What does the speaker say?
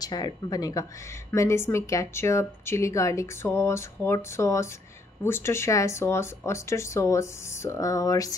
अच्छा बनेगा। मैंने इसमें ketchup, chilli garlic sauce, hot sauce, Worcestershire sauce, oyster sauce और